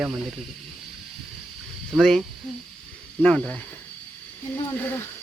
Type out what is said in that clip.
வந்துட்டு இருக்கு. சுமதி, என்ன பண்ணுற? என்ன பண்ணுறதா?